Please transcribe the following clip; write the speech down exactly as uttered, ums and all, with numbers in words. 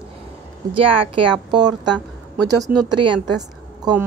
ya que aporta muchos nutrientes como